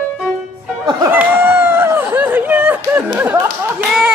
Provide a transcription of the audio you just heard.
イエー。